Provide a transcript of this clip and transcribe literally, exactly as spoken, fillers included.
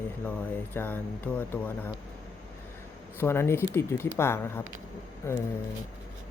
รอยจานทั่วตัวนะครับ ส่วนอันนี้ที่ติดอยู่ที่ปากนะครับ เออ